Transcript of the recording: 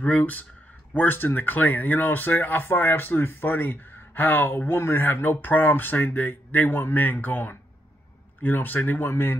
Roots worse than the Klan. You know what I'm saying? I find it absolutely funny how a woman have no problem saying they want men gone. You know what I'm saying? They want men.